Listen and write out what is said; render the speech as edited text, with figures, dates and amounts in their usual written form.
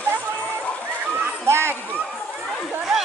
Nah, gitu.